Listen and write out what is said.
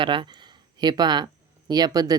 करा. हे पहा, या पद्धती.